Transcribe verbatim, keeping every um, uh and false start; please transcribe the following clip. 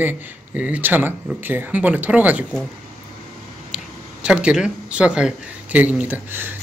일 차만 이렇게 한 번에 털어가지고 참깨를 수확할 계획입니다.